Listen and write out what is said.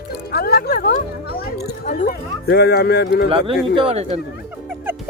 আর লাগবে গো আলু? ঠিক আছে, আমি আর বিনোদ লাগলে নিতে পারে এখান থেকে।